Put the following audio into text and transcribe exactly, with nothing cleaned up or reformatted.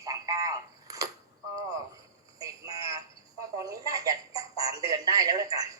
สามเก้า ก็ติดมาก็ตอนนี้น่าจะสักสามเดือนได้แล้วเลยค่ะ